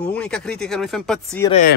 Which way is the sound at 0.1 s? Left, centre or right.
Centre.